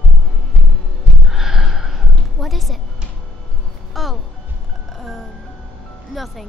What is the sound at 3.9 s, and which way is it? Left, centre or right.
Music, centre.